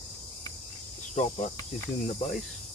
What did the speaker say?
Stopper is in the base.